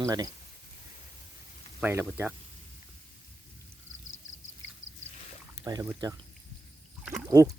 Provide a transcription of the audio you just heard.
แล้วนี่ ไปแล้วบ่จัก ไปแล้วบ่จัก โอ้